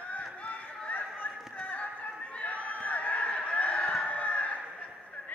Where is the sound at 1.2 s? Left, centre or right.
Left.